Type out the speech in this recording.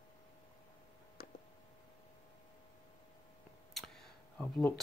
I've looked